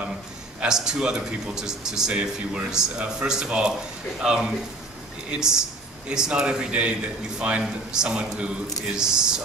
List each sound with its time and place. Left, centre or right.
0.7 s speech: centre